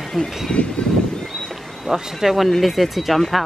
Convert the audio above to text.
I think. Gosh, I don't want a lizard to jump out.